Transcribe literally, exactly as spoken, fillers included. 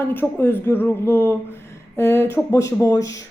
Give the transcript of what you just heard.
Hani çok özgür ruhlu, e, çok başıboş.